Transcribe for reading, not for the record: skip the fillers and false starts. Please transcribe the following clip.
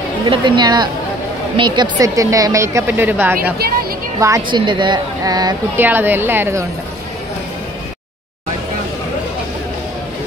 ഇവിടെ തന്നെയാണ് മേക്കപ്പ് സെറ്റിന്റെ, മേക്കപ്പിന്റെ ഒരു ഭാഗം, വാച്ചിന്റെത്, കുട്ടികളത് എല്ലാവരും ഉണ്ട്.